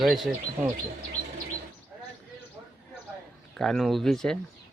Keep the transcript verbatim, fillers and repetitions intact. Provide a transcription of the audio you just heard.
છે શું છે? કાનું ઊભી છે.